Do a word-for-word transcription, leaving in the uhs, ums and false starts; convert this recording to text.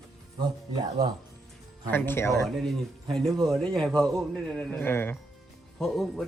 บ่ละบ่ คันแขว ให้น้ำพ่อได้นี่ให้น้ำพ่อได้ยังให้พ่ออุ้มนี่นี่ เออ พ่ออุ้ม.